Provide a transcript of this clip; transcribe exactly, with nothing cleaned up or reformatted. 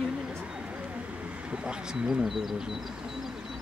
Ich glaube achtzehn Monate oder so.